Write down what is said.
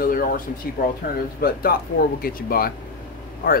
There are some cheaper alternatives, but .4 will get you by. All right,